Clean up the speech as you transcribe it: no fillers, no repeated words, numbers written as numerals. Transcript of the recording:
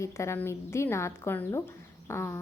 ಈ ಥರ ಮಿದ್ದಿ ನಾದ್ಕೊಂಡು.